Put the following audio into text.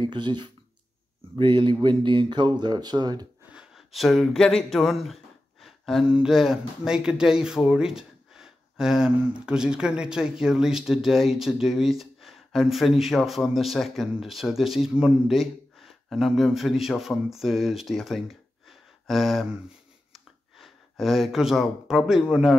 Because it's really windy and cold outside. So get it done and make a day for it, because it's going to take you at least a day to do it and finish off on the 2nd. So this is Monday, and I'm going to finish off on Thursday, I think, because I'll probably run out.